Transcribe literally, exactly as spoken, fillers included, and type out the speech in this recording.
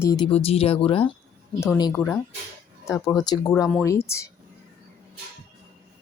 দিয়ে দিব জিরা গুঁড়া, ধনে গুঁড়া, তারপর হচ্ছে গুঁড়া মরিচ।